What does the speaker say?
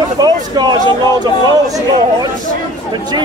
False gods and lords of false lords, but Jesus.